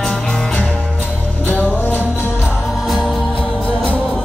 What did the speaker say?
No.